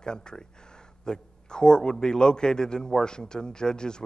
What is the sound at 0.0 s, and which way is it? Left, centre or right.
A man's voice, left.